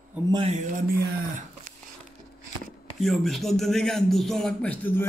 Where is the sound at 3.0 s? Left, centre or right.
Centre.